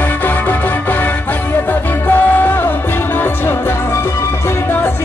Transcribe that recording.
হারিয়ে।